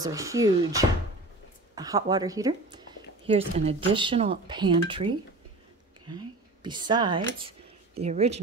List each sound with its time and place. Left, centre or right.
0.0 s speech: centre